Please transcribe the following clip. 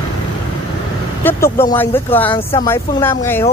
Tiếp tục đồng hành với cửa hàng xe máy Phương Nam ngày hôm.